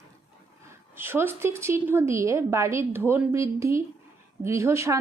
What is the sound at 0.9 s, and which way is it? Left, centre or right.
Speech, centre.